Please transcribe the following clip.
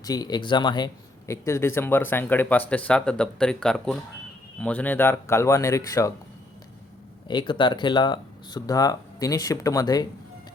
Exam आहे. 31 डिसेंबर सायंकाळी 5 ते 7 दप्तरी कारकून, मोजणेदार, कालवा निरीक्षक. 1 तारखेला सुद्धा तिन्ही शिफ्टमध्ये.